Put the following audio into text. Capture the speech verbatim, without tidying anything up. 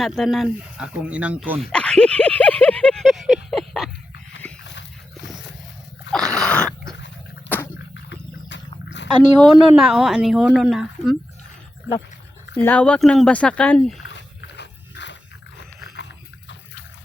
Tanan. Akong inangkon. Anihono na oh, anihono na. Hmm? Lawak ng basakan.